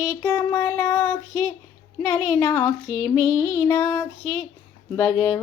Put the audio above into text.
Kamalakshi Nalinakshi Meenakshi.